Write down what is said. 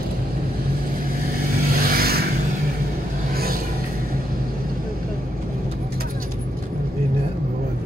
بناء.